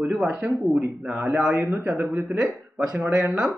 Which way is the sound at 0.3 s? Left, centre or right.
Right.